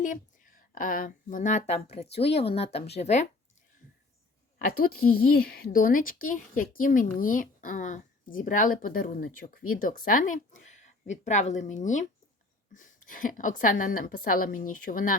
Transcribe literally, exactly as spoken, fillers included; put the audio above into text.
Вона там працює, вона там живе. А тут її донечки, які мені зібрали подаруночок від Оксани, відправили мені. Оксана написала мені, що вона